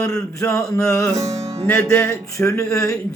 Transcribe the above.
Canı ne de çölün.